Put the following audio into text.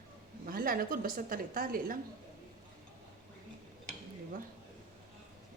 Bahala na gud, basta tali-tali lang. Di ba?